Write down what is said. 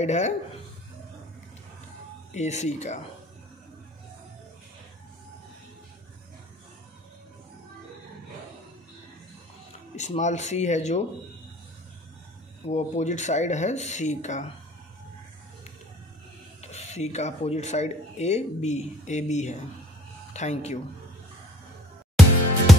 है AC का। Small C है जो वो अपोजिट साइड है सी का, तो सी का opposite side AB है। Thank you.